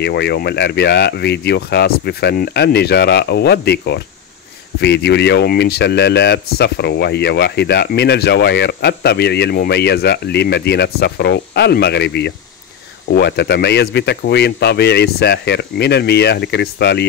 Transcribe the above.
ويوم الأربعاء فيديو خاص بفن النجارة والديكور. فيديو اليوم من شلالات صفرو، وهي واحدة من الجواهر الطبيعية المميزة لمدينة صفرو المغربية، وتتميز بتكوين طبيعي ساحر من المياه الكريستالية.